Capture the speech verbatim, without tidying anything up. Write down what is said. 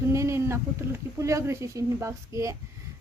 నేను నా కూతుర్లకి పులియోగర చేసింది బాక్స్కి.